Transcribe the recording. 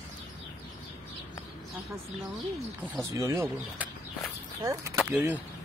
Arkasından vurayım mı? Kafası yo yo vurma. He? Yo yo.